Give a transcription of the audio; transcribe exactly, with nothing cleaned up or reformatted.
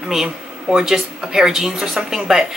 I mean, or just a pair of jeans or something, but